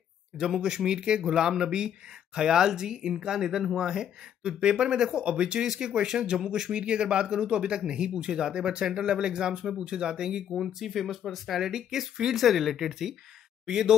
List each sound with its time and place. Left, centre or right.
0.6 s speech: centre
10.5 s speech: centre
11.6 s speech: centre
13.7 s speech: centre